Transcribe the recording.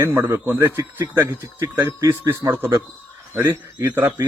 ಏನ್ ಮಾಡಬೇಕು ಅಂದ್ರೆ ಚಿಕ್ಕ ಚಿಕ್ಕದಾಗಿ ಚಿಕ್ಕ ಚಿಕ್ಕದಾಗಿ ಪೀಸ್ ಪೀಸ್ ಮಾಡ್ಕೋಬೇಕು. ನೋಡಿ, ಈ ತರ.